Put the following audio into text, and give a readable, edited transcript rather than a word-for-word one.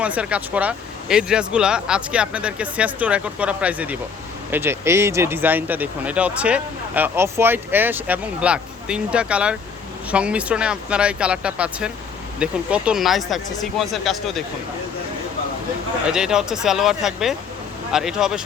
সিকোয়েন্সের কাজ করা এই ড্রেসগুলা আজকে আপনাদেরকে শ্রেষ্ঠ রেকর্ড করা প্রাইসে দিব। এই যে ডিজাইনটা দেখুন, এটা হচ্ছে off white, ash এবং ব্ল্যাক, তিনটা কালার সংমিশ্রণে আপনারা এই কালারটা পাচ্ছেন। দেখুন কত নাইস থাকছে, সিকোয়েন্সের কাজটাও দেখুন। এই যে এটা হচ্ছে সালোয়ার থাকবে, আর এটা হবে।